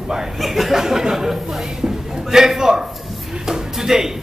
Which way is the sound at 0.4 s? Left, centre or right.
Centre.